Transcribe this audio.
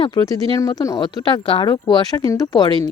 প্রতিদিনের মতন অতটা গাঢ় কুয়াশা কিন্তু পড়েনি।